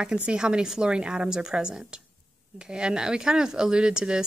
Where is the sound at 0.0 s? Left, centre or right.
Right.